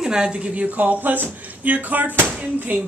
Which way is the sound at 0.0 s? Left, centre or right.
Centre.